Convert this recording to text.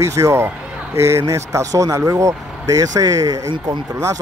En esta zona, luego de ese encontronazo.